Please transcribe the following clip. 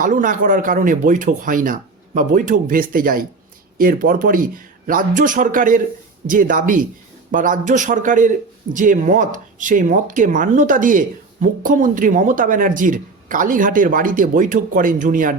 চালু না করার কারণে বৈঠক হয় না বা বৈঠক ভেস্তে যায়। এর পরপরই রাজ্য সরকারের যে দাবি বা রাজ্য সরকারের যে মত, সেই মতকে মান্যতা দিয়ে মুখ্যমন্ত্রী মমতা ব্যানার্জির কালীঘাটের বাড়িতে বৈঠক করেন জুনিয়র।